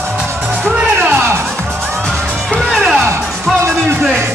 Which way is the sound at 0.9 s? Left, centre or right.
Right.